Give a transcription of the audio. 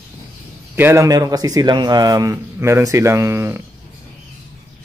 Kaya lang meron silang.